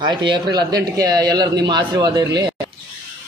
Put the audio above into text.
ಆಯಿತು, ಏಪ್ರಿಲ್ 18ಕ್ಕೆ ಎಲ್ಲರೂ ನಿಮ್ಮ ಆಶೀರ್ವಾದ ಇರಲಿ.